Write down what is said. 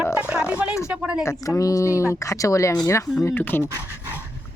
খাবি বলেই উঠে পড়া তা লেগেছে। তুমি খাচ্ছ বলে আমি না, আমি একটু খেয়ে নিই।